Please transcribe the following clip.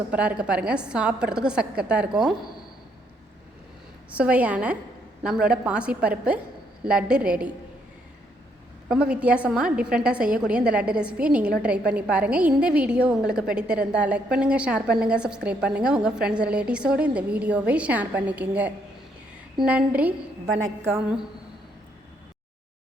சூப்பராக இருக்குது பாருங்கள். சாப்பிட்றதுக்கு சக்கத்தாக இருக்கும். சுவையான நம்மளோட பாசிப்பருப்பு லட்டு ரெடி. ரொம்ப வித்தியாசமாக டிஃப்ரெண்ட்டாக செய்யக்கூடிய இந்த லட்டு ரெசிபியை நீங்களும் ட்ரை பண்ணி பாருங்கள். இந்த வீடியோ உங்களுக்கு பிடித்திருந்தால் லைக் பண்ணுங்கள், ஷேர் பண்ணுங்கள், சப்ஸ்கிரைப் பண்ணுங்கள். உங்கள் ஃப்ரெண்ட்ஸ் ரிலேட்டிவ்ஸோடு இந்த வீடியோவை ஷேர் பண்ணிக்கோங்க. நன்றி, வணக்கம்.